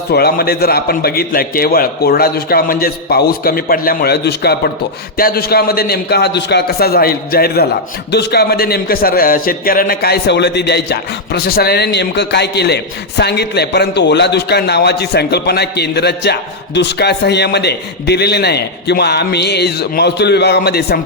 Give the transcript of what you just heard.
16मध्ये जर आपण बघितलं, केवळ कोरडा दुष्काळ म्हणजेच पाऊस कमी पडल्यामुळे दुष्काळ पडतो. त्या दुष्काळामध्ये नेमका हा दुष्काळ कसा जाहीर झाला, दुष्काळामध्ये नेमकं शेतकऱ्यांना काय सवलती द्यायच्या, प्रशासनाने नेमकं काय केलंय सांगितलंय. परंतु ओला दुष्काळ नावाची संकल्पना केंद्राच्या दुष्काळ संहितेमध्ये दिलेली नाही किंवा आम्ही महसूल विभागामध्ये.